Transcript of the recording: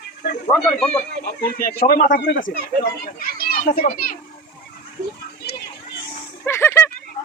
সবাই মাথা ঘুরে গেছে। আস্তে আস্তে করো।